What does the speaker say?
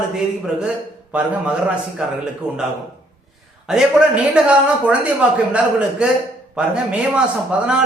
தேதிக்கு பிறகு பாருங்க மகர ராசிக்காரர்களுக்கு உண்டாகும். அதே போல நீண்ட காலம் குழந்தை பாக்கியம் இல்லாதவர்களுக்கு பாருங்க மே மாதம் 14